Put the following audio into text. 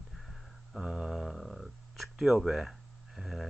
측두엽에.